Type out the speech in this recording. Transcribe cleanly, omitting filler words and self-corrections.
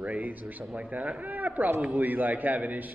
Rays or something like that, I probably like have an issue.